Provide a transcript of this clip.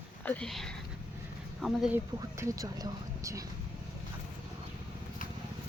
আরে, আমাদের এই পুকুর থেকে জল দেওয়া হচ্ছে।